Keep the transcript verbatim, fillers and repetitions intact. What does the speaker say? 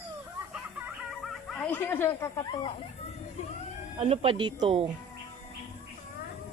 Ay, nakakatuwa. Ano pa dito?